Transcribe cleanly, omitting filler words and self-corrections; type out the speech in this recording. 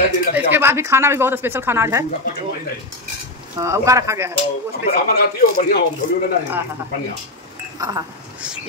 इसके बाद भी खाना भी बहुत स्पेशल खाना आज है। हाँ, का रखा गया है वो स्पेशल। हमारा अथी हो बढ़िया हो झोलियो ना बढ़िया।